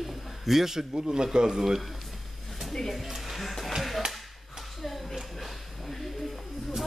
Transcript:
Вешать буду наказывать.